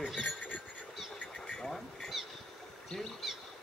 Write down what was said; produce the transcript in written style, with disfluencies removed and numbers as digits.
1, 2.